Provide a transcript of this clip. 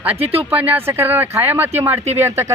ಅತಿಥಿ ಉಪನ್ಯಾಸಕರನ್ನ ಖಾಯಮಾತಿ ಮಾಡ್ತೀವಿ ಅಂತ.